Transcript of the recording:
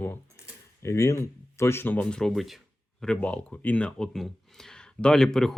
І він точно вам зробить рибалку. І не одну. Далі переходимо.